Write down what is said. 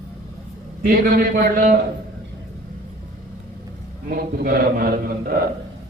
ते कमी पडलं. मग तुकाराम महाराज म्हणतात.